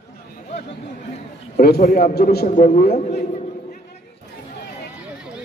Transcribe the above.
Referee Afzal Hossain Barbhuiya.